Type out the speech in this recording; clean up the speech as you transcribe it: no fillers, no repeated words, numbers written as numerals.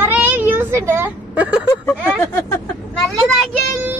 Views ഉണ്ട്. നല്ലതാക്കിയ.